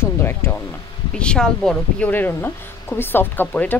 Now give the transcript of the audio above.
সুন্দর একটা ওড়না, বিশাল বড় পিওরের ওড়না, খুবই সফট কাপড়। এটা।